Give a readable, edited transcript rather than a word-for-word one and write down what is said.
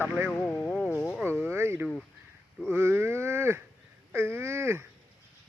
จัดเลยโอ้โหเอ้ยดู ดูเออ เออ